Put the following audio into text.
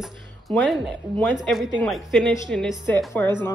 Once everything like finished and is set for as long